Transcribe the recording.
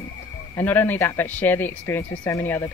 And not only that, but share the experience with so many other